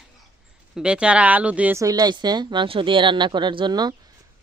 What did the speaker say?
বেচারা আলু দিয়ে চলে আইছে মাংস দিয়ে রান্না করার জন্য।